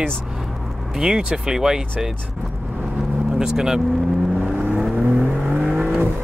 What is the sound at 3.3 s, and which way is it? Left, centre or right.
Speech, centre.